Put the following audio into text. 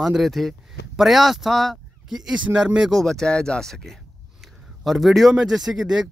बांध रहे थे। प्रयास था कि इस नरमे को बचाया जा सके। और वीडियो में जैसे कि देख